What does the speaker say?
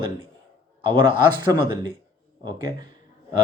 ಅವರ ಆಶ್ರಮದಲ್ಲಿ, ಓಕೆ.